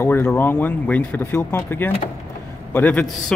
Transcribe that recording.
I ordered the wrong one, waiting for the fuel pump again. But if it's